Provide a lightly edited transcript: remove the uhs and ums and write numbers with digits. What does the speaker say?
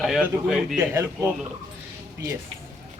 With the help of PS.